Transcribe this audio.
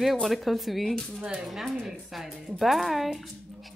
Didn't want to come to me. Look, now he's excited. Bye.